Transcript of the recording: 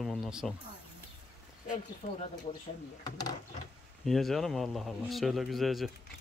Ondan sonra. Belki sonra da görüşemiyor. Niye canım, Allah Allah. Şöyle güzelce.